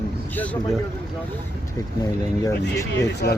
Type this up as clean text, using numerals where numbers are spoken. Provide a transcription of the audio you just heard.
İkisi de tekneyle gelmiş. Bekler.